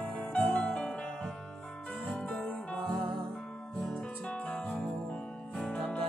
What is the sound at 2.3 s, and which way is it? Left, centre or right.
Music, left.